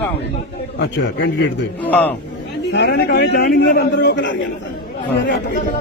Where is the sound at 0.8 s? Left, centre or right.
Left.